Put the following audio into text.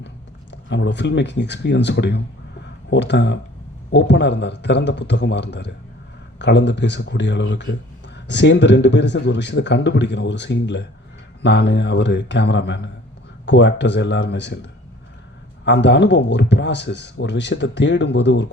அவனோட film making எக்ஸ்பீரியன்ஸோடையும் ஒருத்தன் ஓப்பனாக இருந்தார், திறந்த புத்தகமாக இருந்தார். கலந்து பேசக்கூடிய அளவுக்கு சேர்ந்து ரெண்டு பேரும் சேர்ந்து ஒரு விஷயத்தை கண்டுபிடிக்கிறோம் ஒரு சீனில். நான், அவர், cameraman, co actors எல்லாருமே சேர்ந்து அந்த அனுபவம், ஒரு ப்ராசஸ், ஒரு விஷயத்தை தேடும்போது ஒரு.